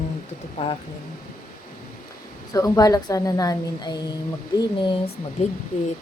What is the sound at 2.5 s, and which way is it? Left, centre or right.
A woman's voice, centre.